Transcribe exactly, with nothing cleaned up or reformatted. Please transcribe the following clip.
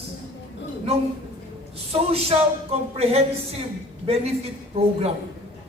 Nung Social Comprehensive Benefit Program.